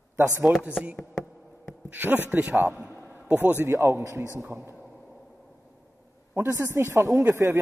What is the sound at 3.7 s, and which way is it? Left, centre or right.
A man's voice, right.